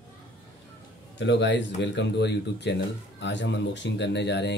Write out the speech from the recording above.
Hello guys, welcome to our YouTube channel. आज हम unboxing करने जा रहे हैं।